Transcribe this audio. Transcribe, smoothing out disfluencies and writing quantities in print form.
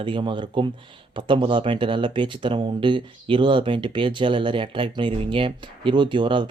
அதிகமாக இருக்கும். 19வது பாயிண்ட்டு நல்ல பேச்சு திறமை உண்டு. 20வது பாயிண்ட்டு பேச்சால் எல்லோரையும் அட்ராக்ட் பண்ணிடுவீங்க. 21வது.